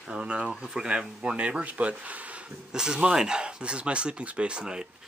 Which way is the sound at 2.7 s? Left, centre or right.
Centre.